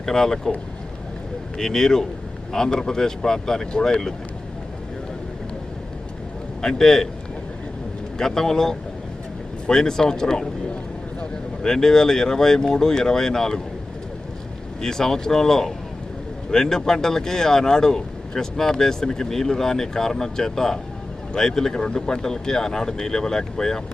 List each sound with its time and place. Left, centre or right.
0.0 s speech: centre
1.5 s speech: centre
6.6 s speech: centre
8.2 s speech: centre
14.8 s speech: centre